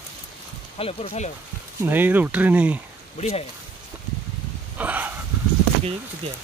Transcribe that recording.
उठा लो, ऊपर उठा लो। नहीं रे, उठ रही नहीं। बड़ी है। कितनी है?